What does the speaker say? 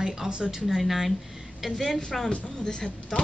Also $2.99. And then from, oh, this had